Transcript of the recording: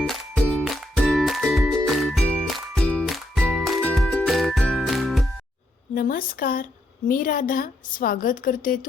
नमस्कार, मी राधा स्वागत करते.